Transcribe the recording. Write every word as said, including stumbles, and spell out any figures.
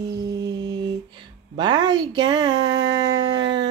Bye, guys.